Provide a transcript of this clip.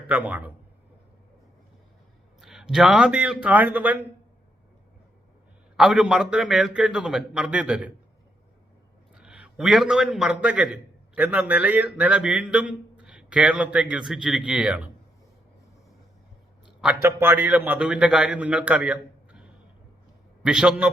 ഘട്ടമാണ്. ജാതിയിൽ താഴ്ന്നവൻ അവർ മർദ്ദനം ഏൽക്കേണ്ടവൻ മർദ്ദിതര്, ഉയർന്നവൻ മർദ്ദകര് എന്ന നില വീണ്ടും കേരളത്തെ ഗ്രസിച്ചിരിക്കുകയാണ്. അട്ടപ്പാടിയിലെ മധുവിന്റെ കാര്യം നിങ്ങൾക്കറിയാം. വിശന്ന